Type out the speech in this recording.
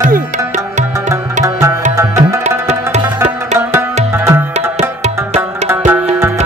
(no speech)